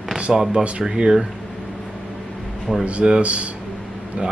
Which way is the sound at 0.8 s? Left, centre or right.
Centre.